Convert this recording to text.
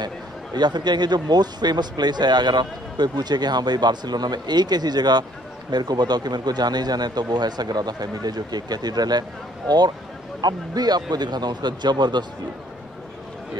या फिर कहेंगे जो most famous place है, अगर आप कोई पूछे कि हाँ भाई बार्सिलोना में एक ऐसी जगह मेरे को बताओ कि मेरे को जाना ही जाना है, तो वो है सग्रादा फैमिलिया, जो कि एक कैथेड्रल है। और अब भी आपको दिखाता हूँ उसका ज़बरदस्त व्यू।